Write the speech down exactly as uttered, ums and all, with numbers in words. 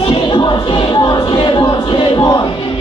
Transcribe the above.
Скейтборд, скейтборд, скейтборд, скейтборд.